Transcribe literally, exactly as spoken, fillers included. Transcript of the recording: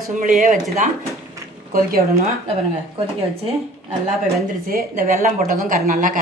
சும்மிலேயே வச்சு தான் கொதிக்க விடணும். இதை பாருங்கள், கொதிக்க வச்சு நல்லா இப்போ வெந்துருச்சு. இந்த வெல்லம் போட்டதும் கர நல்லா.